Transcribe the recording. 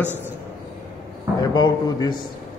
Above to this.